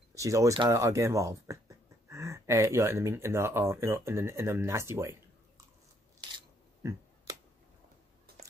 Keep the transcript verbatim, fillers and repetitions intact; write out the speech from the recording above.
She's always gotta uh, get involved, and you know, in the mean, in the uh, in a, in the, in a nasty way. Mm.